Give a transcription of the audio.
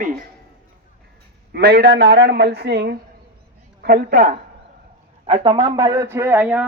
મૈડા નારાયણ મલસિંહ ખલતા, આ તમામ ભાઈઓ છે અહીંયા.